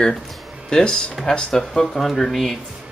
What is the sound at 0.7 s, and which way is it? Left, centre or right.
Speech, centre.